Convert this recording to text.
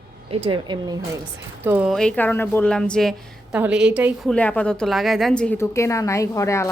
এটা এমনি হয়ে গেছে। তো এই কারণে বললাম যে তাহলে এটাই খুলে আপাতত লাগাই দেন, যেহেতু কেনা নাই ঘরে।